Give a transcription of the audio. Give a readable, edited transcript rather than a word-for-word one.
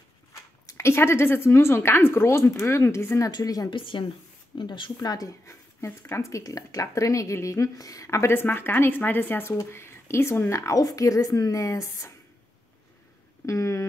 Ich hatte das jetzt nur so einen ganz großen Bögen, die sind natürlich ein bisschen in der Schublade jetzt ganz glatt drinne gelegen. Aber das macht gar nichts, weil das ja so eh so ein aufgerissenes